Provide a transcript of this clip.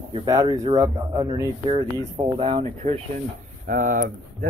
Your batteries are up underneath here. These fold down and cushion.